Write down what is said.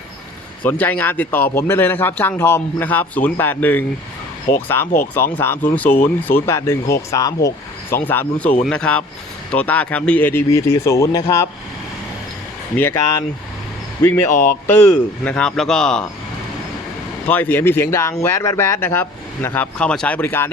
สนใจงานติดต่อผมได้เลยนะครับ ช่างทอมนะครับ 081 636 2300 081 636 2300 นะครับ Toyota Camry ADV 40 นะครับ มีอาการ วิ่งไม่ออกตื้อนะครับ แล้วก็ ถ้อยเสียงมีเสียงดังแวดแวดแวดนะครับนะครับ เข้ามาใช้บริการ